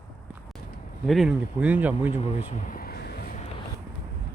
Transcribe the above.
내리는 게 보이는지 안 보이는지 모르겠지만.